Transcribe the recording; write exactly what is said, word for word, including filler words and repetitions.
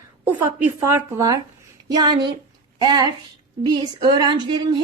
Ufak bir fark var. Yani eğer biz öğrencilerin